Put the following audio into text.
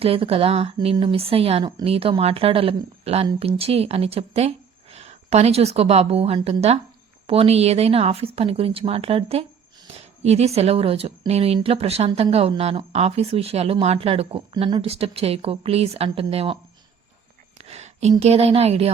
లేదు కదా, నిన్ను మిస్ అయ్యాను, నీతో మాట్లాడాలనిపించి అని చెప్తే, పని చూసుకో బాబు అంటుందా? పోనీ ఏదైనా ఆఫీస్ పని గురించి మాట్లాడితే, ఇది సెలవు రోజు, నేను ఇంట్లో ప్రశాంతంగా ఉన్నాను, ఆఫీస్ విషయాలు మాట్లాడుకు, నన్ను డిస్టర్బ్ చేయకు ప్లీజ్ అంటుందేమో. ఇంకేదైనా ఐడియా.